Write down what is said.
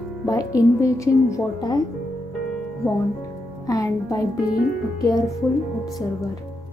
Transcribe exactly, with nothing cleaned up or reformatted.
By engaging what I want and by being a careful observer.